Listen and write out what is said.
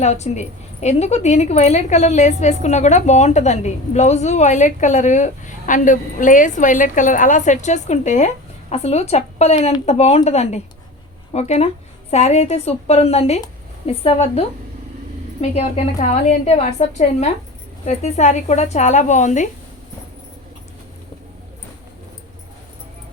ఇలా వచ్చింది. ఎందుకు దీనికి violet colour Lay's వేసుకున్నా కూడా బాగుంటుందండి. Blouse violet colour and lace violet colour అలా సెట్ చేసుకుంటే అసలు చెప్పలేనంత బాగుంటుందండి. ఓకేనా? శారీ అయితే సూపర్ ఉందండి, మిస్ అవ్వద్దు. మీకు ఎవరికైనా కావాలి అంటే వాట్సాప్ చేయండి మ్యామ్. ప్రతి శారీ కూడా చాలా బాగుంది.